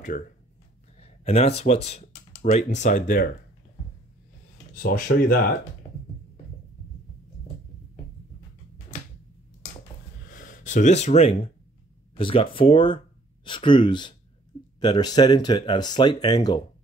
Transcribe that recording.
And that's what's right inside there. So I'll show you that. So this ring has got four screws that are set into it at a slight angle.